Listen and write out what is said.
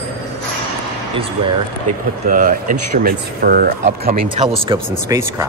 Is where they put the instruments for upcoming telescopes and spacecraft.